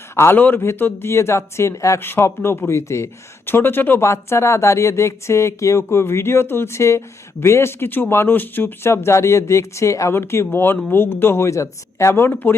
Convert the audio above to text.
আলোর ভেতর দিয়ে যাচ্ছেন এক স্বপ্নপুরীতে। ছোট ছোট বাচ্চারা দাঁড়িয়ে দেখছে, কেউ কেউ ভিডিও তুলছে, বেশ কিছু মানুষ চুপচাপ দাঁড়িয়ে দেখছে, এমনকি মন মুগ্ধ হয়ে যাচ্ছে। এমন।